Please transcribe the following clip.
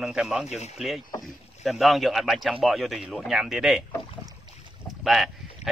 នឹងតែហ្មងយើងភ្លាតែម្ដងយើងអត់បាច់ចាំបកយកទៅជ្រលក់ញ៉ាំទៀតទេបាទ។